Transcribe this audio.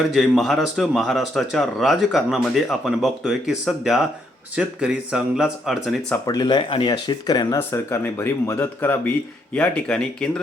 जय महाराष्ट्र. महाराष्ट्राच्या राजकारणामध्ये आपण बघतोय की सध्या शेतकरी चांगलाच अडचणीत सापडलेला आहे आणि या शेतकऱ्यांना सरकारने भरीव मदत करावी या ठिकाणी केंद्र.